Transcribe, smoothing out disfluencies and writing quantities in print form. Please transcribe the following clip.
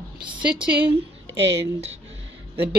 Sitting and the